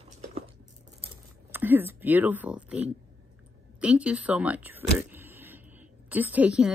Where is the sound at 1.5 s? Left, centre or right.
Centre.